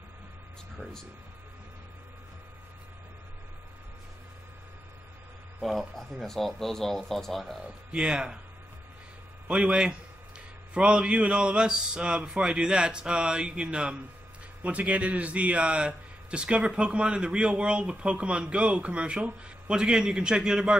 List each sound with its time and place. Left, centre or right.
5.6 s speech: centre
7.6 s a man's voice: centre
9.5 s a man's voice: centre